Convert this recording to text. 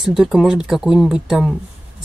Если только, может быть, какой-нибудь там.